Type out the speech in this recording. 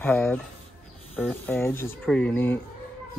Pad Earth Edge is pretty neat.